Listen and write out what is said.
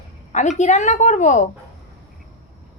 আমি কি রান্না করব?